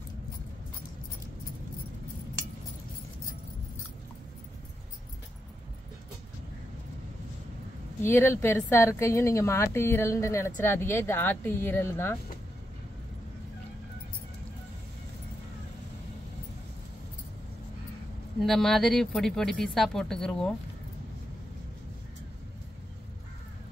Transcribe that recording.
ஈரல் பெருசாக இருக்கையும் நீங்கள் மாட்டு ஈரல்னு நினச்சிடாதீங்க, இது ஆட்டு ஈரல் தான். இந்த மாதிரி பொடி பொடி பீஸாக போட்டுக்கிருவோம்.